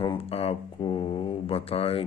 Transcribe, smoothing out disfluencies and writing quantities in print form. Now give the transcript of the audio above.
हम आपको बताएं।